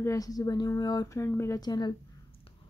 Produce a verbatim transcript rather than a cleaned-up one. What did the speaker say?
Dresses बने हुए हैं। और फ्रेंड मेरा चैनल।